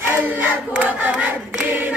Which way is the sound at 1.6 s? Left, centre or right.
Right.